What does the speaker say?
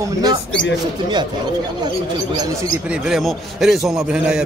منا 600 يعني تشوفوا يعني c'est des prix vraiment raisonnables هنايا.